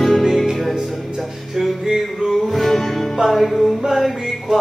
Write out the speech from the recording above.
ไม่เคยสนใจถึงให้รู้อยู่ไปก็ไม่มีความ